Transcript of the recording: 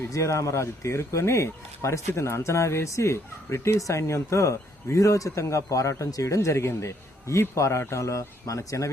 విజయరామరాజు తేరుకొని పరిస్థితిని అంచనా వేసి బ్రిటిష్ సైన్యంతో వీరోచితంగా పోరాటం చేయడం జరిగింది. ఈ పోరాటంలో మన చిన్న